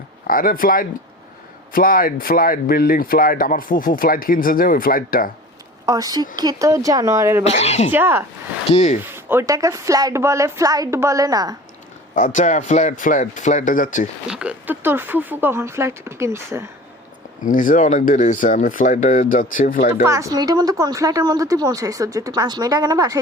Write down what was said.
আরে flight, flight, flight, building flight. আমার ফুফু ফ্লাইট কিনছে যে, ওই ফ্লাইটটা। অশিক্ষিত জানোয়ারের বাচ্চা। কি? ওটাকে ফ্ল্যাট বলে, ফ্লাইট বলে না। আচ্ছা, ফ্লাইট, ফ্লাইট, ফ্লাইটে যাচ্ছি। তো তোর ফুফু কখন ফ্লাইট কিনছে? নিচে অনেক দেরি হয়েছে, আমি ফ্লাইটে যাচ্ছি, ফ্লাইটে। 5 মিনিটের মধ্যে কোন ফ্লাইটের মধ্যে তুই পৌঁছাইছ? যে তুই 5 মিনিট আগে না বাসায়।